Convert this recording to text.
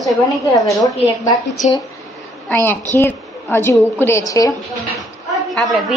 રસોઈ બની ગઈ, હવે રોટલી એક બાકી છે. અહીંયા ખીર હજી ઉકળે છે. આપણે.